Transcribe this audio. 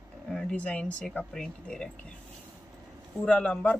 Design से का print दे रखे है, पूरा लंबा।